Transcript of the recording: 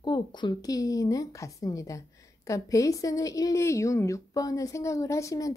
굵기는 같습니다. 그러니까 베이스는 1266번을 생각을 하시면.